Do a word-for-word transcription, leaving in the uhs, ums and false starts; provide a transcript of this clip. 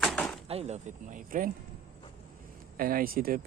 I love it, my friend. And I see the